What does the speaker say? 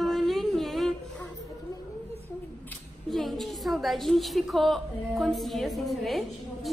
Gente, que saudade. A gente ficou quantos dias sem se ver?